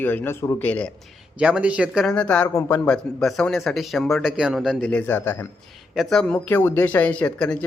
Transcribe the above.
योजना सुरू केली आहे, ज्यामध्ये शेतकऱ्यांना तार कुंपण बसवण्यासाठी 100% अनुदान दिले जात आहे. याचा मुख्य उद्देश आहे शेतकऱ्यांचे.